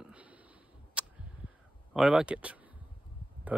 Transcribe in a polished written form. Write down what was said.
Ha det vackert.